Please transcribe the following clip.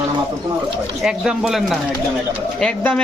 মাত্র 1500 টাকা। একদম বলেন না। একদম 1000। একদম।